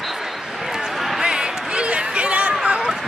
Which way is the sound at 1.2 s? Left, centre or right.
Right.